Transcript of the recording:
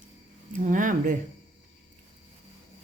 งามเลย